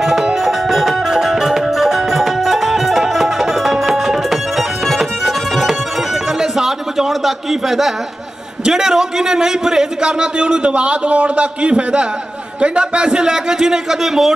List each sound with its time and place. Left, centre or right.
0.0 s music: centre
6.4 s a sound: centre
8.6 s a man's voice: centre